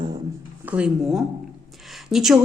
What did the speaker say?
клеймо. Нічого.